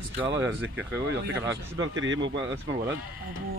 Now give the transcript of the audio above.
ان شاء الله يرزقك يا أخوي ويعطيك العافية. اسمه الكريم واسم الولد؟ أبو.